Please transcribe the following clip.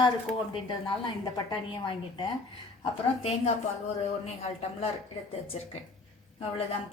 இருக்கும் அப்படின்றதுனால நான் இந்த பட்டாணியை வாங்கிட்டேன். அப்புறம் தேங்காய் பால் ஒரு 1.25 டம்ளர் எடுத்து வச்சுருக்கேன். அவ்வளோதான்.